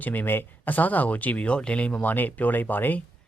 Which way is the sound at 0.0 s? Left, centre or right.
Left.